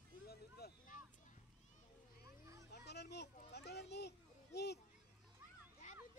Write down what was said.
Good one, Rudra. Control and move. Control and move. Move.